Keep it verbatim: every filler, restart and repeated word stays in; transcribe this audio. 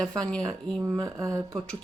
Dawania im poczucia.